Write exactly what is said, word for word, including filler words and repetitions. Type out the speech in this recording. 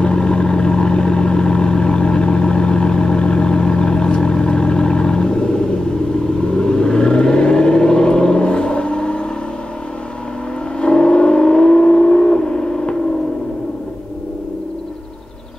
(no speech)